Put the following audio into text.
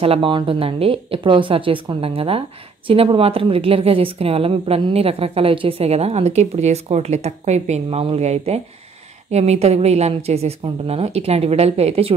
చాలా బాగుంటుందండి. ఎప్పుడో ఒకసారి చేసుకుంటాం కదా. చిన్నప్పుడు మాత్రం రెగ్యులర్గా చేసుకునే వాళ్ళం. ఇప్పుడు అన్ని రకరకాలు వచ్చేసాయి కదా, అందుకే ఇప్పుడు చేసుకోవట్లేదు, తక్కువ అయిపోయింది మామూలుగా అయితే. ఇక మిగతాది కూడా ఇలానే చేసేసుకుంటున్నాను. ఇట్లాంటి వెడల్పు అయితే.